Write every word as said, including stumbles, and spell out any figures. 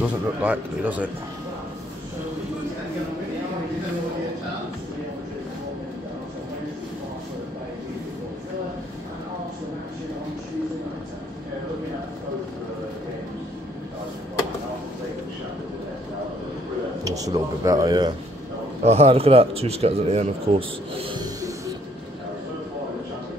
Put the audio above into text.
Doesn't look likely, does it? That's a little bit better, yeah. Oh, look at that, two scatters at the end, of course.